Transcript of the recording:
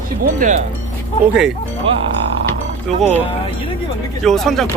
뭔데? 오케이. 와. 요거 이런 게 막 느껴진다. 요 선장.